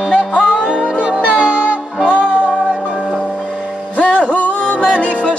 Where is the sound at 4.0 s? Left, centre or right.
Left.